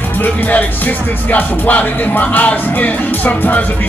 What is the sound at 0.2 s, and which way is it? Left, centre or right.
Music, left.